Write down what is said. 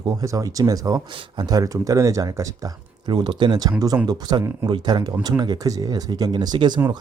해서 이쯤에서 안타를 좀 때려내지 않을까 싶다. 그리고 롯데는 장두성도 부상으로 이탈한 게 엄청나게 크지. 그래서 이 경기는 세게 승으로.